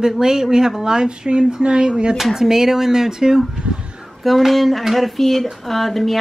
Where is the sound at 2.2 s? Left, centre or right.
Centre.